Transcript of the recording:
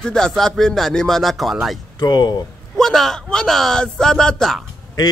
Da safe na nema naka wallahi. To. Wana sanata.